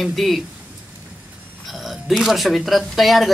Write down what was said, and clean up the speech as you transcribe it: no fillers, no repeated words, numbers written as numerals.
निम्ति 2 वर्षभित्र तयार।